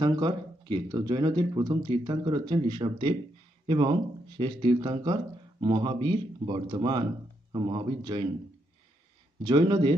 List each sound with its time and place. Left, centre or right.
0.0 s speech: centre
9.4 s speech: centre